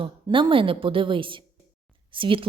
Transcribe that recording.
На мене подивись. Світло.